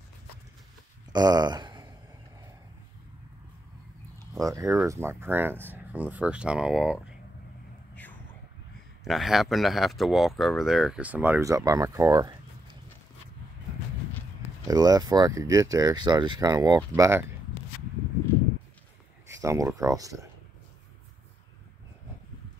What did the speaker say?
Look, here was my prints from the first time I walked. And I happened to have to walk over there because somebody was up by my car. They left before I could get there, so I just kind of walked back. Stumbled across it.